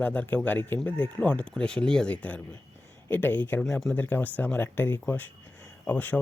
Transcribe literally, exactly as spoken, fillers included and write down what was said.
Brother কেউ গাড়ি কিনবে, দেখলো হঠাৎ করে এসে নিয়ে যেতে পারবে। এটা এই কারণে আপনাদের কাছে আমার একটা রিকোয়েস্ট অবশ্য।